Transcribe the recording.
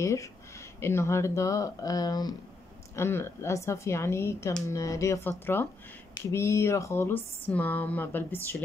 النهارده أنا للأسف يعني كان ليا فترة كبيرة خالص ما بلبسش.